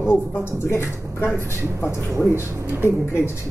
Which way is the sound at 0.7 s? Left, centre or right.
Left.